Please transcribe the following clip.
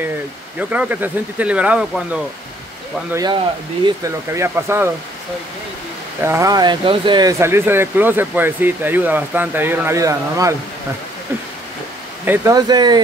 Yo creo que te sentiste liberado cuando ya dijiste lo que había pasado. Soy gay, digo. Ajá, entonces salirse del closet, pues sí, te ayuda bastante a vivir una vida normal. Entonces,